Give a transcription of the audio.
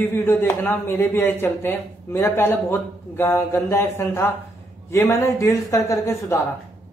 Video देखना, मेरे भी ऐसे चलते हैं। मेरा पहले बहुत गंदा एक्शन था, ये मैंने ड्रिल्स कर करके सुधारा।